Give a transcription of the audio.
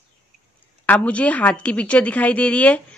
अब मुझे हाथ की पिक्चर दिखाई दे रही है।